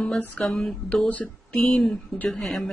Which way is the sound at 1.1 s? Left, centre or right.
Left.